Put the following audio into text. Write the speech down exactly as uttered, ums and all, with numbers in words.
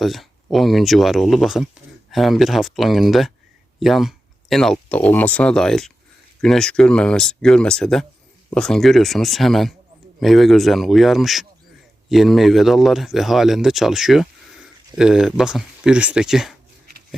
On gün civarı oldu. Bakın hemen bir hafta on günde yan en altta olmasına dair güneş görmemesi, görmese de bakın görüyorsunuz hemen meyve gözlerini uyarmış. Yeni meyve dalları ve halen de çalışıyor. Ee, bakın bir üstteki.